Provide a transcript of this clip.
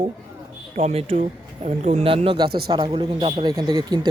Tomato এমনকি অন্যান্য গাছের চারাগুলো কিন্তু আপনারা এখান থেকে কিনতে।